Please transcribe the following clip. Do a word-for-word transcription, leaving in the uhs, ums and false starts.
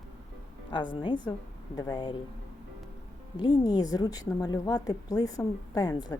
А знизу двері. Лінії зручно малювати плисом пензлика.